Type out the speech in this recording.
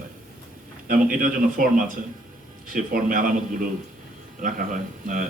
এবং এটার জন্য ফর্ম আছে, সে ফর্মে আলামতগুলো রাখা হয়।